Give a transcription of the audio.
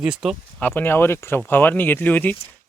दिसतो. आपण यावर एक फवारणी घेतली होती.